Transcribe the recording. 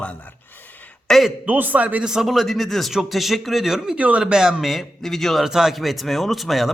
Evet dostlar, beni sabırla dinlediniz. Çok teşekkür ediyorum. Videoları beğenmeyi, videoları takip etmeyi unutmayalım.